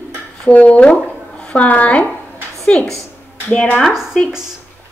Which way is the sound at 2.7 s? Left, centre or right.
Left.